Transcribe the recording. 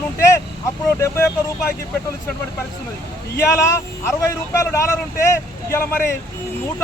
ఉంటే అప్పుడు 71 రూపాయికి పెట్రోల్ ఇచ్చినటువంటి పరిస్థితి ఉన్నది. ఇవాళ 60 రూపాయలు డాలర్ ఉంటే ఇవాళ మరి 100.